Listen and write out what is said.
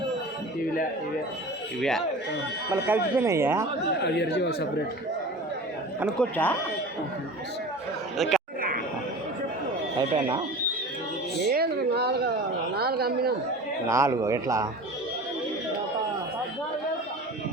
ఇవిలే, ఇవే. ఇవే మళ్ళీ కలిసిపోయినాయా? అవి ఎర్జీ సపరేట్. అనుకోవచ్చా? అయిపోయినా? లేదు, నాలుగు నాలుగు అమ్మినాం. నాలుగు ఎట్లా?